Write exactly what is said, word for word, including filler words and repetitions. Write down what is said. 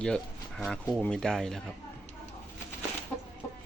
เยอะหาคู่ไม่ได้แล้วครับ